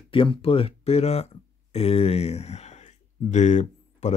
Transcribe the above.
Tiempo de espera para